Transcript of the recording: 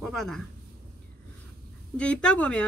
꼽아놔. 이제 입다 보면.